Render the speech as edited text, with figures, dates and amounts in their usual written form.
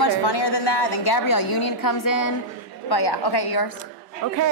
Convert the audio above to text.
Much funnier than that. Then Gabrielle Union comes in. But yeah, okay, yours. Okay.